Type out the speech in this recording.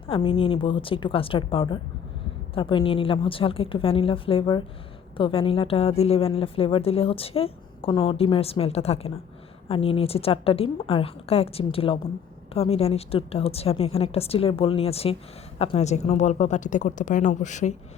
আমি নিয়ে নিব হচ্ছে একটু কাস্টার্ড পাউডার। তারপরে নিয়ে নিলাম হচ্ছে হালকা একটু ভ্যানিলা ফ্লেভার। তো ভ্যানিলাটা দিলে, ভ্যানিলা ফ্লেভার দিলে হচ্ছে কোনো ডিমের স্মেলটা থাকে না। আর নিয়ে নিয়েছি 4টা ডিম আর হালকা এক চিমটি লবণ। তো আমি ড্যানিশ দুধটা হচ্ছে আমি এখানে একটা স্টিলের বোল নিয়েছি, আপনারা যে কোনো বল বা বাটিতে করতে পারেন অবশ্যই।